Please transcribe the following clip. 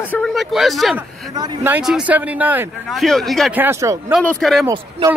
Answering my question. 1979. You got Castro. No los queremos. No.